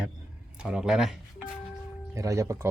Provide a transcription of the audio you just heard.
ถอดออกแล้วนะ เดี๋ยวเราจะประกอบ